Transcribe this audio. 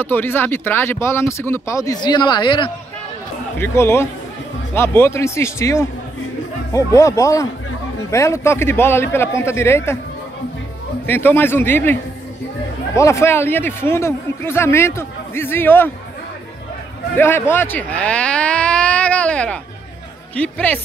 Autoriza a arbitragem, bola no segundo pau, desvia na barreira. Tricolor. Labotro insistiu. Roubou a bola. Um belo toque de bola ali pela ponta direita. Tentou mais um drible. A bola foi à linha de fundo. Um cruzamento. Desviou. Deu rebote. É, galera. Que pressão.